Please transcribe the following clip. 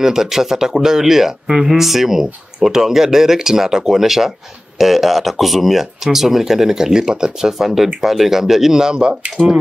35 atakudialia simu, utaongea direct na atakuonesha, atakuzumia. So mimi nikaenda nikalipa 3500 pale, nikamwambia hii namba.